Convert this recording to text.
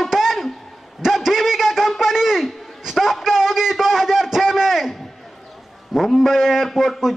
जब GVK company स्थापना होगी 2006 में, मुंबई एयरपोर्ट को।